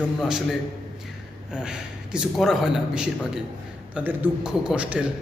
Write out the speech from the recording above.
জন্য আসলে কিছু করা হয় না বেশিরভাগই। তাদের দুঃখ কষ্টের।